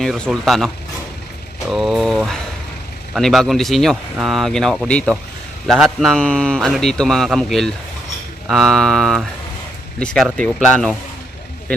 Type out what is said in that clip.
Yung resulta, no. So panibagong disenyo na ginawa ko dito. Lahat ng ano dito mga kamukil, diskarte o plano.